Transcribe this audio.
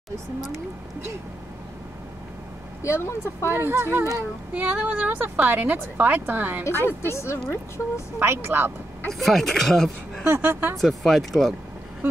Closer, Mummy. The other ones are fighting too now. The other ones are also fighting. It's fight time. Is it this a ritual or something? Fight club. Fight club. It's a fight club.